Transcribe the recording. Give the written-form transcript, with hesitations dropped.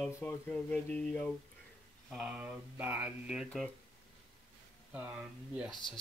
Motherfucker video. Bad nigga. Yes.